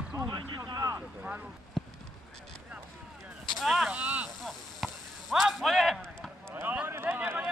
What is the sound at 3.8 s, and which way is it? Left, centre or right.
Speech, right.